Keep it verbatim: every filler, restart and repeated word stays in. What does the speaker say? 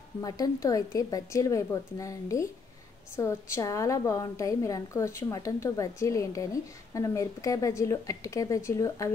మటన్తో అయితే బజ్జీలు వేయబోతున్నానండి. సో చాలా బాగుంటాయి. మీరు అనుకోవచ్చు మటన్తో బజ్జీలు ఏంటని. మనం మిరపకాయ బజ్జీలు, అరటికాయ బజ్జీలు అవి.